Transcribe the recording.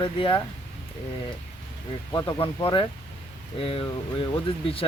দিয়া কতক্ষণ পরে ওই অজিত বিশ্বাস।